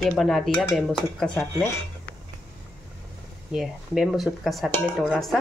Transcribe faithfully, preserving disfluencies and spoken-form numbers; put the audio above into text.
ये बना दिया बेम्बू सूट का साथ में, ये बेम्बू सूट का साथ में थोड़ा सा।